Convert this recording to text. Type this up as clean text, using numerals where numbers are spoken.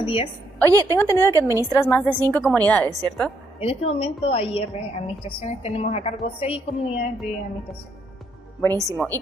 Días. Oye, tengo entendido que administras más de 5 comunidades, ¿cierto? En este momento, AIR Administraciones, tenemos a cargo 6 comunidades de administración. Buenísimo. ¿Y